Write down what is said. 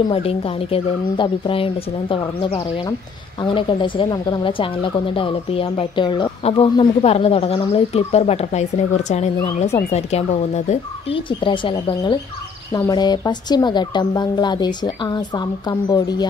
മടിയും കാണിക്കരുത്. എന്ത് അഭിപ്രായം ഉണ്ടെച്ചാലും തുറന്ന് പറയണം. അങ്ങനെയൊക്കെ ഉണ്ടെച്ചാൽ നമുക്ക് നമ്മുടെ ചാനലൊക്കെ ഒന്ന് ഡെവലപ്പ് ചെയ്യാൻ പറ്റുള്ളൂ. അപ്പോൾ നമുക്ക് പറഞ്ഞു തുടങ്ങാം. നമ്മൾ ക്ലിപ്പർ ബട്ടർഫ്ലൈസിനെ കുറിച്ചാണ് ഇന്ന് നമ്മൾ സംസാരിക്കാൻ പോകുന്നത്. ഈ ചിത്രശലഭങ്ങൾ നമ്മുടെ പശ്ചിമഘട്ടം, ബംഗ്ലാദേശ്, ആസാം, കംബോഡിയ,